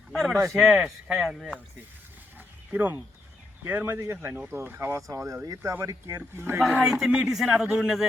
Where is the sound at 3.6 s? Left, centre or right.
Right.